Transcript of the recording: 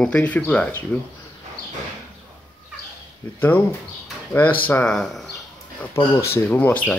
Não tem dificuldade, viu? Então, essa para você, vou mostrar.